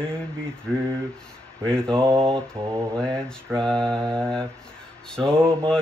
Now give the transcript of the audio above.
Be through with all toil and strife. So much.